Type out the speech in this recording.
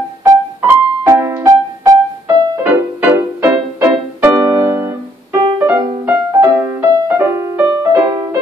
(no speech)